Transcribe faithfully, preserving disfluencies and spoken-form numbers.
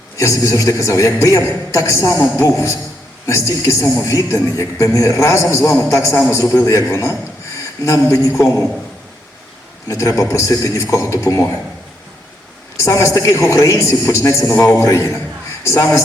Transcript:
Я собі завжди казав, якби я так само був настільки самовідданий, якби ми разом з вами так само зробили, як вона, нам би нікому не треба просити ні в кого допомоги. Саме з таких українців почнеться нова Україна. Саме